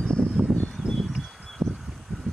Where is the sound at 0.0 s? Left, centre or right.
Left.